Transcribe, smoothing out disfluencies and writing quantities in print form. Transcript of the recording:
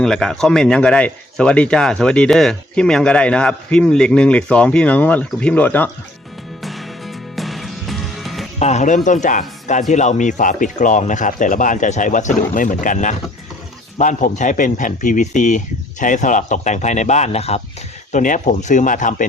แล้วก็คอมเมนต์หยังก็ได้ สวัสดีจ้า สวัสดีเด้อ พิมพ์หยังก็ได้นะครับ พิมพ์เลข 1เลข2พิมพ์หยังก็พิมพ์โลดเนาะ เริ่มต้นจากการที่เรามีฝาปิดกรองนะครับ แต่ละบ้านจะใช้วัสดุไม่เหมือนกันนะ บ้านผมใช้เป็นแผ่น PVC ใช้สำหรับตกแต่งภายในบ้านนะครับ ตัวนี้ผมซื้อมาทำเป็น